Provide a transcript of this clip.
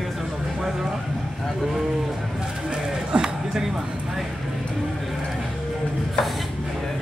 ¿Quién se anima? Nadie.